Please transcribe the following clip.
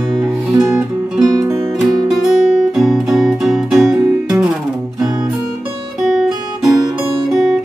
(no speech)